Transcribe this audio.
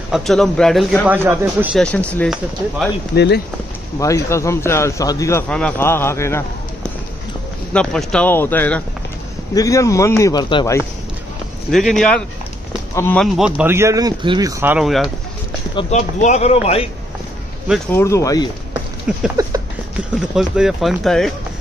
अब चलो हम ब्राइडल के पास जाते हैं, कुछ सेशंस ले सकते भाई। ले ले। भाई कसम से यार शादी का खाना खा खा के ना इतना पछतावा होता है ना, लेकिन यार मन नहीं भरता है भाई। लेकिन यार अब मन बहुत भर गया है, लेकिन फिर भी खा रहा हूँ यार। अब तो आप दुआ करो भाई मैं छोड़ दूँ भाई ये। तो दोस्तों ये फन था एक।